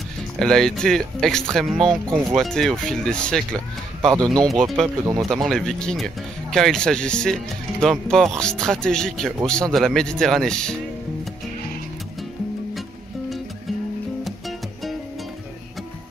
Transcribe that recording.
Elle a été extrêmement convoitée au fil des siècles par de nombreux peuples, dont notamment les Vikings, car il s'agissait d'un port stratégique au sein de la Méditerranée.